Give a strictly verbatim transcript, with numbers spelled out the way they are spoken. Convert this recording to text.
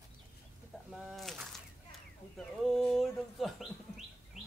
Kita mang. Kita ơi, đâm.